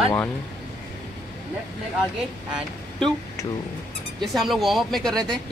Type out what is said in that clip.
1, left leg आगे and 2 2, जैसे हम लोग वार्म अप में कर रहे थे।